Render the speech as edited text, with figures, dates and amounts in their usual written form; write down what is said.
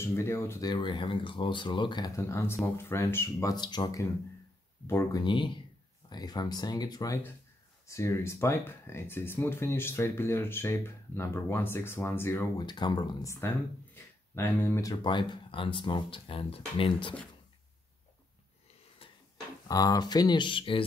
Video. Today we're having a closer look at an unsmoked French Butz Choquin Bourgogne, if I'm saying it right, series pipe. It's a smooth finish, straight billiard shape, number 1610 with Cumberland stem, 9mm pipe, unsmoked and mint. Finish is